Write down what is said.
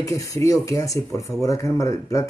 Qué frío que hace, por favor, acá en Mar del Plata.